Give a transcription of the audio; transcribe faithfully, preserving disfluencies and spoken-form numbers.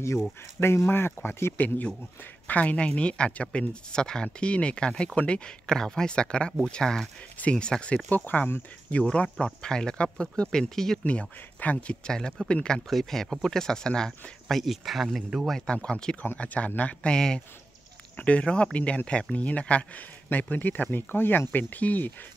อยู่ได้มากกว่าที่เป็นอยู่ ภายในนี้อาจจะเป็นสถานที่ในการให้คนได้กราบไหว้สักการะบูชา สิ่งศักดิ์สิทธิ์เพื่อความอยู่รอดปลอดภัย และก็เพื่อเพื่อเป็นที่ยึดเหนี่ยวทางจิตใจและเพื่อเป็นการเผยแผ่พระพุทธศาสนาไปอีกทางหนึ่งด้วย ตามความคิดของอาจารย์นะ แต่ โดยรอบดินแดนแถบนี้นะคะ ในพื้นที่แถบนี้ก็ยังเป็นที่